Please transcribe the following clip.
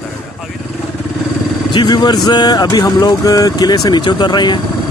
जी viewers, अभी हम लोग किले से नीचे उतर रहे हैं।